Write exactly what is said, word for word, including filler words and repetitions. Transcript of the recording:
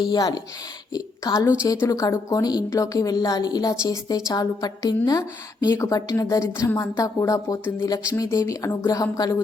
చెయ్యాలి. కాళ్ళు చేతులు కడుక్కొని ఇంట్లోకి వెళ్ళాలి. ఇలా చేస్తే చాలు, పట్టిన మీకు పట్టిన దరిద్రం అంతా కూడా పోతుంది. లక్ష్మీదేవి అనుగ్రహం కలుగు.